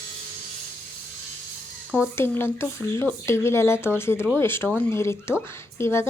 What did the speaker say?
ಹೋದ ತಿಂಗಳಂತೂ ಫುಲ್ಲು ಟಿವಿಲೆಲ್ಲ ತೋರಿಸಿದ್ರು, ಎಷ್ಟೊಂದು ನೀರಿತ್ತು. ಇವಾಗ.